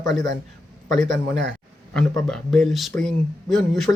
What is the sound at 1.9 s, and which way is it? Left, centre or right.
Speech, centre.